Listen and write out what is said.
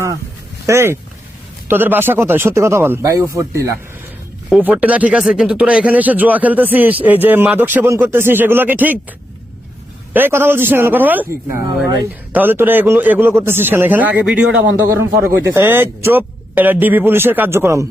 এই তোদের বাসা কোথায়, সত্যি কথা বল। ভাই উপরটিলা। উপরটিলা ঠিক আছে, কিন্তু তোরা এখানে এসে জুয়া খেলতেছিস, এই যে মাদক সেবন করতেছিস, এগুলো কি ঠিক? এই কথা বলছিস না কেন? কথা বল। ঠিক না ভাই। তাহলে তোরা এগুলো এগুলো করতেছিস কেন এখানে? আগে ভিডিওটা বন্ধ করুন, পরে কইতেছি। এই চুপ, এটা ডিবি পুলিশের কার্যক্রম।